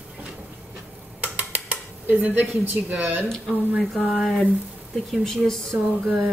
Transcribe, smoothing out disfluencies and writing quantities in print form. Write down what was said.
Isn't the kimchi good? Oh my god. The kimchi is so good.